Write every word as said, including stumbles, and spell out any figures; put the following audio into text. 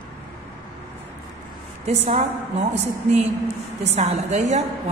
تسعة ناقص اتنين، تسعة على ايديا.